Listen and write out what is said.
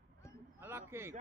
Unlucky.